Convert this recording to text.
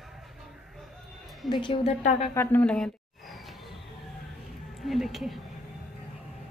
देखिए उधर टाका काटने में लगे हैं, ये देखिए।